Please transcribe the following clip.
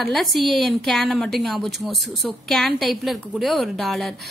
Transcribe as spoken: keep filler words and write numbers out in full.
Can கேனை மட்டும் ஞாபகம் வச்சுக்கோங்க. ஸோ can டைப்ல இருக்கக்கூடிய ஒரு டாலர்.